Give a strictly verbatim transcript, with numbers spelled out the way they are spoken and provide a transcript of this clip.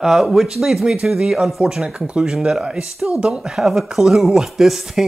Uh, which leads me to the unfortunate conclusion that I still don't have a clue what this thing